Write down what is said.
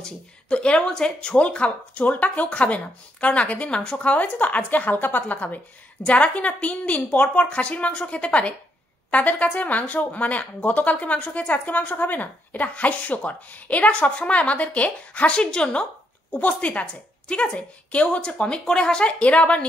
তো এরা বলছে ঝোলটা কেউ খাবে না, কারণ আগের দিন মাংস খাওয়া হয়েছে, তো আজকে হালকা পাতলা খাবে। যারা কিনা 3 দিন পর পর খাসির মাংস খেতে পারে, তাদের কাছে মাংস মানে গতকালকে মাংস খেয়েছে আজকে মাংস খাবে না, এটা হাস্যকর। এরা সবসময় আমাদেরকে হাসির জন্য উপস্থিত আছে, ঠিক আছে? কেউ হচ্ছে কমিক করে হাসায়, এরা আবার।